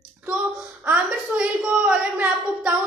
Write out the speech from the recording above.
तो आमिर सोहेल को अगर मैं आपको बताऊं।